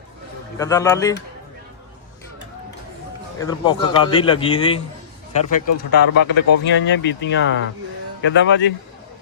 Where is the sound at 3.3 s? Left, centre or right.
Centre.